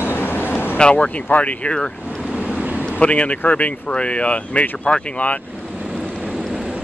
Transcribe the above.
Got a working party here putting in the curbing for a major parking lot.